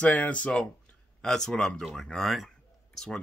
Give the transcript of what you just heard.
Saying? So that's what I'm doing, all right? Just wanted